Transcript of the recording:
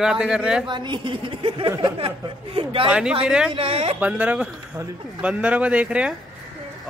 बातें कर रहे हैं, पानी पी रहे हैं, बंदरों को देख रहे हैं।